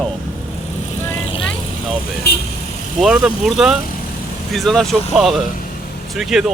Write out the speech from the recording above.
No. No be. Bu arada burada pizzalar çok pahalı. Türkiye'de.